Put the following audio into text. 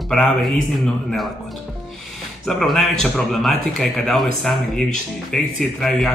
Prave iznimnu nelagodu. Zapravo najveća problematika je kada ove same gljivične infekcije traju jako